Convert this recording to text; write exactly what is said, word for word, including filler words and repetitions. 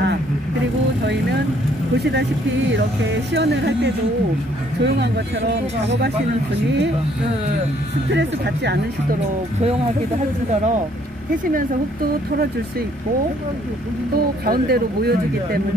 그리고 저희는 보시다시피 이렇게 시연을 할 때도 조용한 것처럼 작업하시는 분이 스트레스 받지 않으시도록 조용하기도 할 뿐더러 해시면서 흙도 털어줄 수 있고 또 가운데로 모여주기 때문에.